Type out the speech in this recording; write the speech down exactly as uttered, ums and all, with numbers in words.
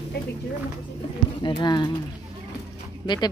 Mera. Bete.